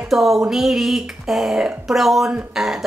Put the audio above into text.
To oníric, però on